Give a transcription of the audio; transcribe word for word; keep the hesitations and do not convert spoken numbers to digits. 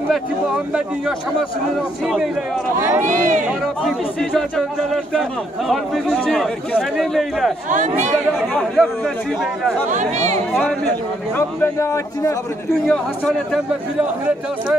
Ümmeti Muhammed'in yaşamasını nasip eyle ya Rabbi. Ya Rabbi bu güzel beldelerde kalbimizi selim eyle. Bizlere ahlak nasip eyle. Amin. Rabbena atina fid dünya haseneten ve fil ahireti haseneten.